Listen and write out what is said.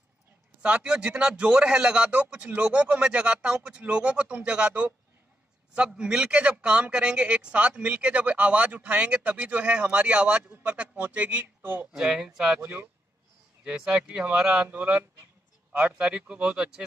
साथियों, जितना जोर है लगा दो, कुछ लोगों को मैं जगाता हूं, कुछ लोगों को तुम जगा दो। सब मिलके जब काम करेंगे, एक साथ मिलके जब आवाज उठाएंगे, तभी जो है हमारी आवाज ऊपर तक पहुंचेगी। तो जय हिंद साथियों, जैसा कि हमारा आंदोलन 8 तारीख को बहुत अच्छे।